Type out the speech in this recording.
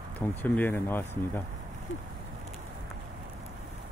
동천면에 나왔습니다.